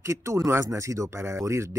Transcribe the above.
Que tú no has nacido para morir.